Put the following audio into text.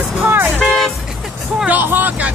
Corey. Don't honk at